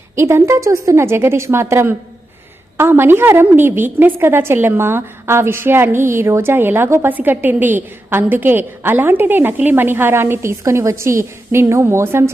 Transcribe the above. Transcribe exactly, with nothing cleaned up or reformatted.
ఇదంతా చూస్తున్న జగదీష్ మాత్రం, ఆ మణిహారం నీ వీక్నెస్ కదా చెల్లెమ్మ, ఆ విషయాన్ని ఈ రోజా ఎలాగో పసిగట్టింది. అందుకే అలాంటిదే నకిలీ మణిహారాన్ని తీసుకుని వచ్చి నిన్ను మోసం.